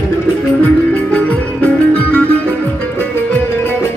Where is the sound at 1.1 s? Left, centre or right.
Centre.